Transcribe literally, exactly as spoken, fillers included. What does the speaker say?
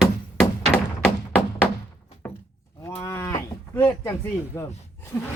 ว้ายเลือดจังสี่เบิ่ง.